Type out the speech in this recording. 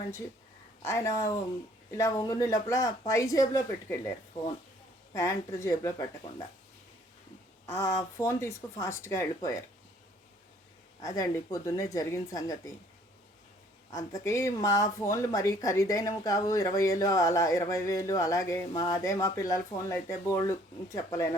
మంచి ఆయన ఇలా వంగుని లోపల పై జేబులో పెట్టుకెళ్ళారు ఫోన్, ప్యాంటు జేబులో పెట్టకుండా. ఆ ఫోన్ తీసుకు ఫాస్ట్గా వెళ్ళిపోయారు. అదండి పొద్దున్నే జరిగిన సంగతి. అంతకీ మా ఫోన్లు మరీ ఖరీదైనవి కావు, 20,000 అలా, 20,000 అలాగే. మా పిల్లల ఫోన్లు అయితే బోల్డు చెప్పలేను.